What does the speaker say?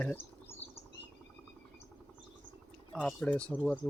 આપણે શરૂઆતમાં.